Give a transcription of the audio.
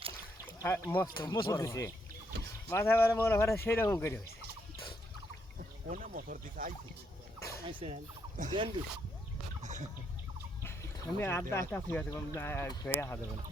হ্যাঁ, মস্ত মোচড় দিছে। মাথা বারে মনে করে সেই রকম করে হয়েছে। কোনে মোটর দিছে আইছি। আমি আড্ডা একটা ঠিক আছে, না আর হাত দেবো না।